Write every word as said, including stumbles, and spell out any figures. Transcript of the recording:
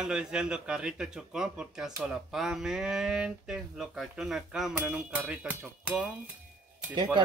Ando diciendo carrito chocón porque asolapadamente lo cachó una cámara en un carrito chocón. ¿Qué?